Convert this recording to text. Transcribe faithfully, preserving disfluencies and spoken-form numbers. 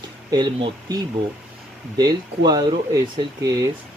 El motivo del cuadro es el que es.